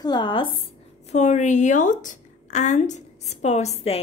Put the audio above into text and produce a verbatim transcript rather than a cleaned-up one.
Class for Youth and Sports Day.